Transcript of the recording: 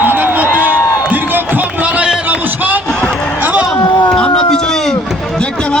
তাদের মধ্যে দীর্ঘক্ষণ লড়াইয়ের অবসান এবং আমরা বিজয়ী দেখতে।